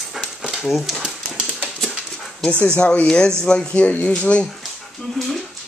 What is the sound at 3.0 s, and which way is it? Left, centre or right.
Speech, centre.